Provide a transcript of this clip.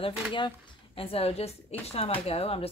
Video. And so just each time I go, I'm just